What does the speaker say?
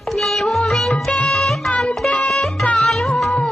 నీవు వింటే అంతే చాలు.